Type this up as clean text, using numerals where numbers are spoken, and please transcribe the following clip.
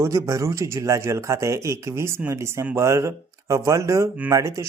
રોજ ભરૂચ જિલ્લા જેલ ખાતે 21મી December world meditation.